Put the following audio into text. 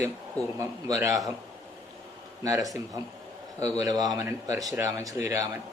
കൂർമ്മം, വരാഹം, നരസിംഹം, അതുപോലെ വാമനൻ, പരശുരാമൻ, ശ്രീരാമൻ.